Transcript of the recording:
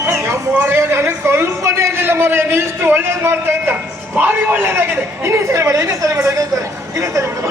ಮಾರಾಯ, ನನಗೆ ಕಲ್ಪನೆ ಇರಲಿಲ್ಲ ಮಾರಾಯ, ನೀ ಇಷ್ಟು ಒಳ್ಳೇದು ಮಾಡ್ತಾ ಅಂತ. ಭಾರಿ ಒಳ್ಳೇದಾಗಿದೆ. ಇನ್ನೊಂದು ಸರಿ ಮಾಡು, ಇನ್ನೊಂದು ಸರಿ ಮಾಡು, ಇನ್ನೊಂದು ಸರಿ, ಇನ್ನೊಂದು ಸರಿ ಮಾಡು.